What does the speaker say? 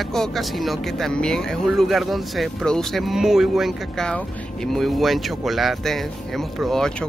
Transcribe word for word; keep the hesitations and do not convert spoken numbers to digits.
Coca, sino que también es un lugar donde se produce muy buen cacao y muy buen chocolate. Hemos probado chocolate.